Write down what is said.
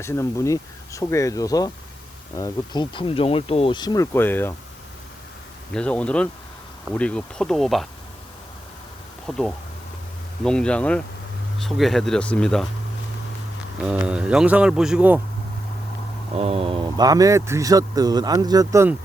아시는 분이 소개해줘서 그 두 품종을 또 심을 거예요. 그래서 오늘은 우리 그 포도밭, 포도 농장을 소개해 드렸습니다. 영상을 보시고 마음에 드셨든 안 드셨든.